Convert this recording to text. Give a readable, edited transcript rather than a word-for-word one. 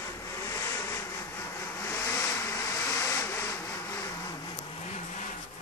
(no speech)